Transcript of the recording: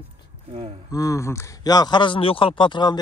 Ya Xorazmda yo'qolib botirgan.